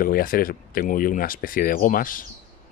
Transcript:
Lo que voy a hacer es, tengo yo una especie de gomas.